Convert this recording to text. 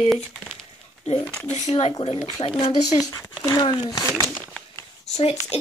Look, this is like what it looks like. Now this is banana jelly. So it's